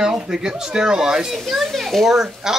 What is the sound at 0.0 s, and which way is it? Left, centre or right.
Speech, centre.